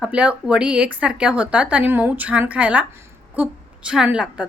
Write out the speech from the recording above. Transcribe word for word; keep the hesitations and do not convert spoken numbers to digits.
आपल्या वडी एकसारख्या होतात आणि मऊ छान खायला खूप छान लागतात.